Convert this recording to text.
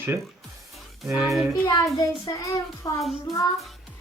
Yani bir yerdeyse en fazla.